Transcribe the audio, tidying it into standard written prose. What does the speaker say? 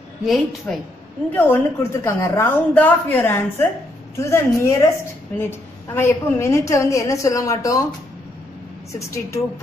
85. இங்கே ஒன்று கொடுத்துருக்காங்க, round off your answer to the nearest minute. நம்ம எப்போ மினிட்டை வந்து என்ன சொல்ல மாட்டோம்? 62.